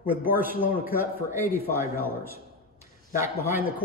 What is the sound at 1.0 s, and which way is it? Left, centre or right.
Speech, centre.